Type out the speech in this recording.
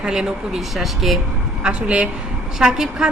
দেখালেন অপু বিশ্বাসকে। আসলে শাকিব খান।